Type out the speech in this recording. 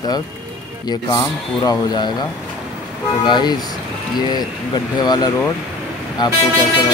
तक ये काम पूरा हो जाएगा। तो गाइस ये गड्ढे वाला रोड आपको कैसा लगा?